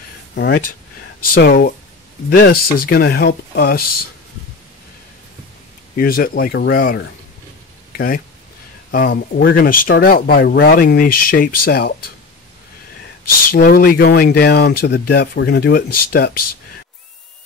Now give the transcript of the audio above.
All right, so this is going to help us use it like a router. Okay, we're going to start out by routing these shapes out, slowly going down to the depth. We're going to do it in steps.